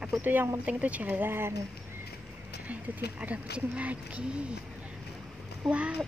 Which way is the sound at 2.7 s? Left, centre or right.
Centre.